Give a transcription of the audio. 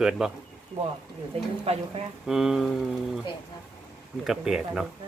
กิดบ่ บ่อยู่แต่อยู่ป่าอยู่ค่า อืม แปลกนะ มันก็แปลกเนาะ